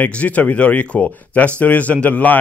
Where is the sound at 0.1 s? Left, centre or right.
Left.